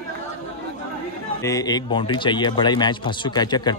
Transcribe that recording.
एक बाउंड्री चाहिए, बड़ा ही मैच फंस चुका है, चेक करते।